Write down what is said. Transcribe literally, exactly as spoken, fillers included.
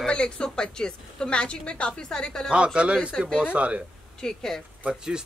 एक सौ पच्चीस। तो मैचिंग में काफी सारे कलर हाँ, कलर इसके बहुत सारे हैं। ठीक है, पच्चीस।